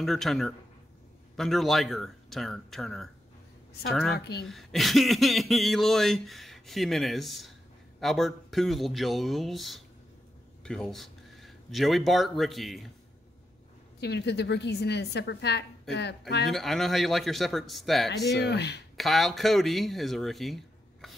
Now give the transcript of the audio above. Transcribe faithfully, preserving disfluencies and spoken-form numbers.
Thunder Turner. Thunder Liger Turner. Turner. Stop Turner? talking. Eloy Jimenez. Albert Pujols. Pujols. Joey Bart rookie. Do you want me to put the rookies in a separate pack? Uh, pile? You know, I know how you like your separate stacks. I do. So. Kyle Cody is a rookie.